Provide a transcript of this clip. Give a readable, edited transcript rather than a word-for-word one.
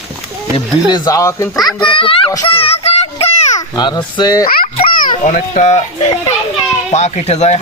এই বিলে যাওয়া কিন্তু বন্ধুরা খুব কষ্ট, আর হচ্ছে অনেকটা পা কেটে যায়।